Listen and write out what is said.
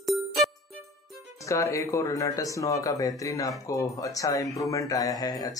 नमस्कार, एक और रेनाटस नोवा का बेहतरीन आपको अच्छा इम्प्रूवमेंट आया है।